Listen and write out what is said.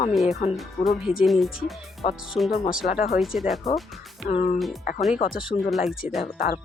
আমি এখন পুরো ভেজে নিয়েছি। কত সুন্দর মশলাটা হয়েছে দেখো, এখনই কত সুন্দর লাগছে দেখো। তারপর।